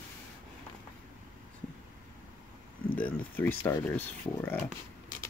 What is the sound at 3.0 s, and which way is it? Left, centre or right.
Speech, centre.